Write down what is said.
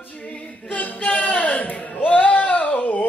The gun. Whoa!